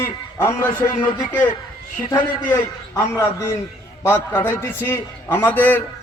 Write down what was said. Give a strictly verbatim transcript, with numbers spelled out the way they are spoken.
আমরা সেই নদীকে সিথানি দিয়েই আমরা দিন পাত কাটাইতেছি। আমাদের।